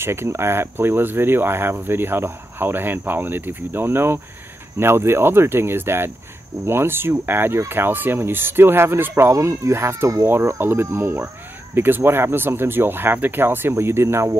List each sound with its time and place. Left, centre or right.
0.0 s speech: right